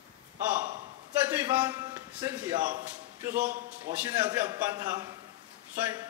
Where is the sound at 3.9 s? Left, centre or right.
Right.